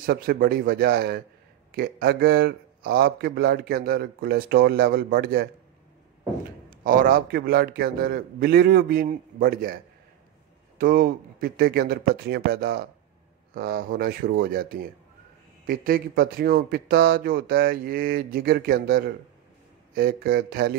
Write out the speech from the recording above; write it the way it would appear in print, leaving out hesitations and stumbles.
सबसे बड़ी वजह है कि अगर आपके ब्लड के अंदर कोलेस्ट्रॉल लेवल बढ़ जाए और आपके ब्लड के अंदर बिलीरुबिन बढ़ जाए तो पित्ते के अंदर पथरियाँ पैदा होना शुरू हो जाती हैं। पित्ते की पथरियों, पित्ता जो होता है ये जिगर के अंदर एक थैली।